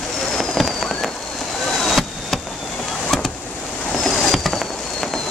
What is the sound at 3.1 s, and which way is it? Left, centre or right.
Vehicle, centre.